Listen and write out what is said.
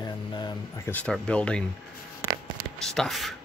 And I can start building stuff.